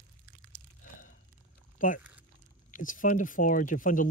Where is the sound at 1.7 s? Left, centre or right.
Left.